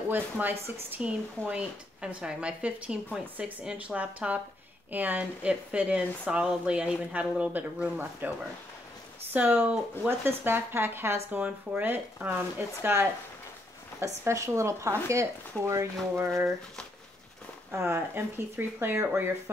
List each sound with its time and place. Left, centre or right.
0.1 s speech: right
9.3 s speech: right
17.6 s speech: right